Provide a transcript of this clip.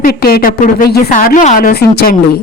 పెట్టేటప్పుడు 1000 సార్లు ఆలోచించండి.